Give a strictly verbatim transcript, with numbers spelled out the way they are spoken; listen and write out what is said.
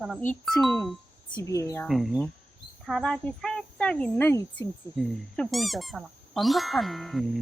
이 층 집이에요. 음. 다락이 살짝 있는 이 층 집. 음. 저 보이죠, 다락. 완벽하네. 음.